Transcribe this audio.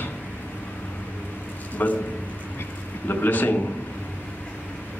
But the blessing.